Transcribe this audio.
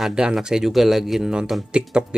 Ada anak saya juga lagi nonton TikTok.